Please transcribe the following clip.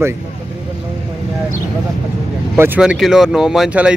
भाई? 55 किलो और 9 माह इंशाल्लाह।